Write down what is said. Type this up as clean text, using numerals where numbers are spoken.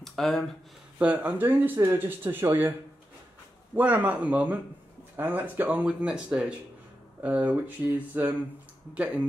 But I'm doing this video just to show you where I'm at the moment, and let's get on with the next stage, which is getting